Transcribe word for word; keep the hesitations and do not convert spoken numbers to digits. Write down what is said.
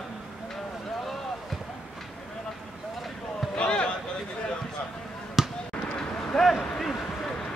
Ten.